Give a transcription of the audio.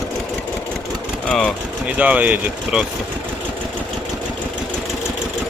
O, i dalej jedzie prosto.